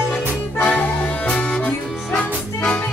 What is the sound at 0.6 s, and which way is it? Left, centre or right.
Accordion, left.